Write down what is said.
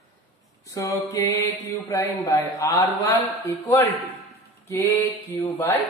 So K Q prime by R1 equal to K Q by